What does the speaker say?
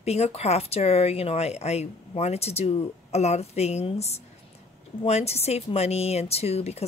Being a crafter, you know, I wanted to do a lot of things. One, to save money, and two, because